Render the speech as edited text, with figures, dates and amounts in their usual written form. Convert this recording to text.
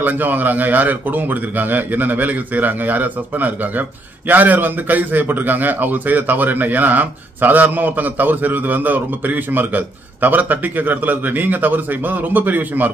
லஞ்சம் வாங்குறாங்க, யார் யார் கொடுமைப்படுத்திருக்காங்க, என்னென்ன வேலைகள் செய்யறாங்க, யார் யார் சஸ்பெண்ட் இருக்காங்க, யார் யார் வந்து கைது செய்யப்பட்டிருக்காங்க, அவங்க செய்த தவறு என்ன. ஏன்னா சாதாரணமா ஒருத்தவங்க தவறு செய்யறது வந்து ரொம்ப பெரிய விஷயமா இருக்காது. தவறை தட்டி கேட்கிற இடத்துல இருக்கிற நீங்க தவறு செய்யும்போது ரொம்ப பெரிய விஷயமா இருக்கும்.